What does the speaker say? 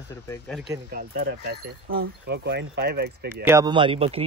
रुपए करके निकालता रहा पैसे। हाँ। वो कॉइन 5x पे गया। अब हमारी बकरी।